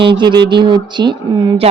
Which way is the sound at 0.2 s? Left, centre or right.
Centre.